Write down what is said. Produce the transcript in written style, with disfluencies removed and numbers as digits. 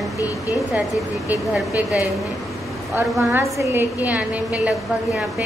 Aunty के, चाची जी के घर पे गए हैं और वहाँ से लेके आने में लगभग यहाँ पे।